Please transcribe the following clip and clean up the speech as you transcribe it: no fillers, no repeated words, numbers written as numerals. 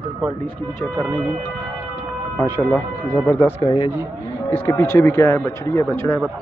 Quality इसकी भी check कर लें जी, माशाल्लाह ज़बरदस्त गाय है जी। इसके पीछे भी क्या है, बछड़ी है, बछड़ा है।